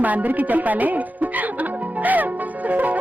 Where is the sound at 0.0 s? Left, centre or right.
Right.